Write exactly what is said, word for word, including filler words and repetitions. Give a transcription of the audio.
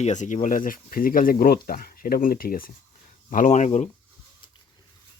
ঠিক আছে, কি বলে যে ফিজিক্যাল যে গ্রোথটা সেটাও কিন্তু ঠিক আছে, ভালো মানের গরু।